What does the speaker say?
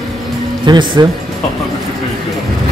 재밌어요? 재밌어요.